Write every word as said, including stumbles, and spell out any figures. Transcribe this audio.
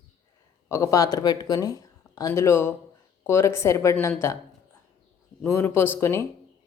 ఒక పాత్ర పెట్టుకొని అందులో కూరకు సరిపడినంత నూనె పోసుకొని.